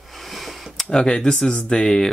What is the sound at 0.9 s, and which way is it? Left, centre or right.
Speech, centre.